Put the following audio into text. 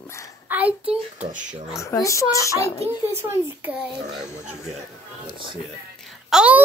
I think Crushed jelly. I think this one's good. All right, what'd you get? Let's see it. Oh!